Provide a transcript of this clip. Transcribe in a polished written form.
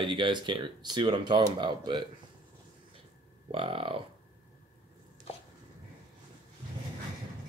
You guys can't see what I'm talking about, but wow.